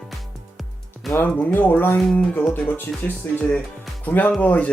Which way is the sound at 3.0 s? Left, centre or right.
Left.